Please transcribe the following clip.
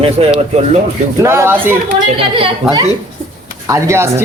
এসে এবার চললো। না, আসি আসি, আজকে আসছি।